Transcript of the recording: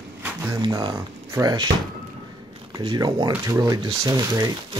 than fresh, because you don't want it to really disintegrate.